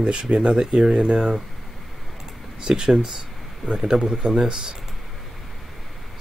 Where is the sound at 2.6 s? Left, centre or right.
Centre.